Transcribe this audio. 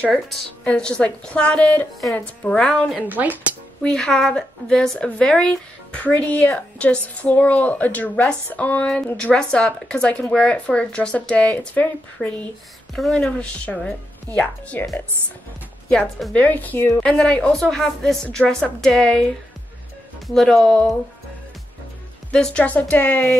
Shirt, and it's just like plaited and it's brown and white. We have this very pretty just floral dress on, dress up, because I can wear it for a dress up day. It's very pretty. I don't really know how to show it. Yeah, here it is. Yeah, it's very cute. And then I also have this dress up day.